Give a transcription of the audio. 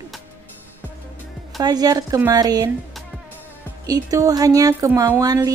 Fajar kemarin, itu hanya kemauan.